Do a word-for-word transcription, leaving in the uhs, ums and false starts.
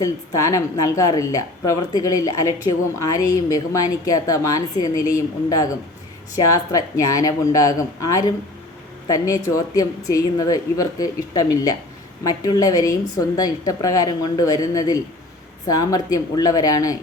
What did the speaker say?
സ്ഥാനം നൽകാറില്ല. പ്രവൃത്തികളിൽ അലക്ഷ്യവും ആരെയും ബഹുമാനിക്കാത്ത മാനസിക നിലയും ഉണ്ടാകും. ശാസ്ത്രജ്ഞാനമുണ്ടാകും. ആരും തന്നെ ചോദ്യം ചെയ്യുന്നത് ഇവർക്ക് ഇഷ്ടമില്ല. മറ്റുള്ളവരെയും സ്വന്തം ഇഷ്ടപ്രകാരം കൊണ്ടുവരുന്നതിൽ സാമർഥ്യം ഉള്ളവരാണ്.